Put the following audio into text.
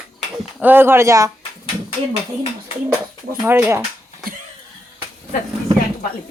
ওই ঘরে যা, ঘরে যা।